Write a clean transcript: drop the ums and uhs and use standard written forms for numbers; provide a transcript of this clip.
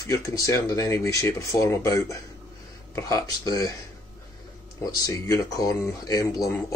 You're concerned in any way, shape or form about perhaps the, let's say, unicorn emblem